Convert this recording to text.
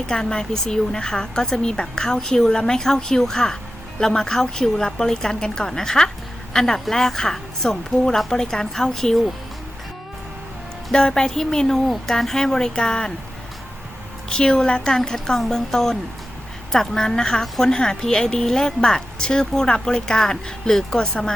การ MyPCU นะคะ ก็จะมีแบบเข้าคิวและไม่เข้าคิวค่ะ เรามาเข้าคิวรับบริการกันก่อนนะคะ อันดับแรกค่ะ ส่งผู้รับบริการเข้าคิว โดยไปที่เมนูการให้บริการ คิวและการคัดกรองเบื้องต้น จากนั้นนะคะ ค้นหา PID เลขบัตร ชื่อผู้รับบริการ หรือกดสมา